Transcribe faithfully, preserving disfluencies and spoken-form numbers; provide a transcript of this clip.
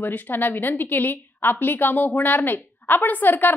वरिष्ठांना विनंती केली, आपली कामं होणार नाहीत, आपण सरकार.